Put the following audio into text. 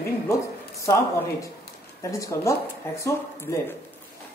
Having blows sound on it. That is called the hacksaw blade.